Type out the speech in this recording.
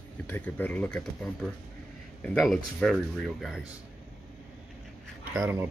You take a better look at the bumper, and that looks very real, guys. I don't know.